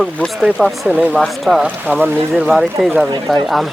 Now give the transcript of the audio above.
বুঝতেই পারছেন এই মাছটা আমার নিজের বাড়িতেই যাবে, তাই।